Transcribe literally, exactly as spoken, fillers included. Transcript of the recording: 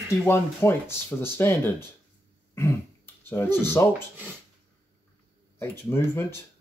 fifty-one points for the standard. So it's assault, eight movement,